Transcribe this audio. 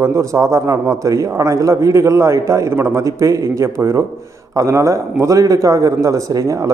வந்து ஒரு சாதாரண இடமா தெரியும். ஆனால் இங்கெல்லாம் வீடுகள்லாம் ஆகிட்டால் இதனோட மதிப்பே எங்கேயோ போயிடும். அதனால் முதலீடுக்காக இருந்தாலும் சரிங்க, அல்லது.